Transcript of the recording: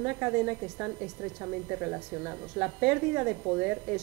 Una cadena que están estrechamente relacionados. La pérdida de poder es